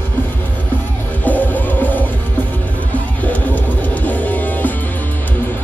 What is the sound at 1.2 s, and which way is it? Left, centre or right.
Music, left.